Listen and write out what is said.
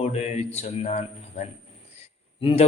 சொன்னான் அவன். இந்த.